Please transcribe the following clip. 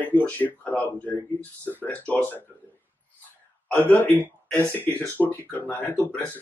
और शेप खराब हो जाएगी, ब्रेस्ट और सैग कर जाएगी। अगर इन ऐसे केसेस को ठीक करना है तो ब्रेस्ट।